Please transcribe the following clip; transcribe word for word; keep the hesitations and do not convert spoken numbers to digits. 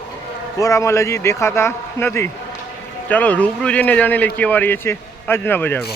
કોરામાલ હજી દેખાતા નથી. ચાલો, રૂબરૂ જઈને જાણી લઈએ કેવા રહીએ છે આજના બજારમાં.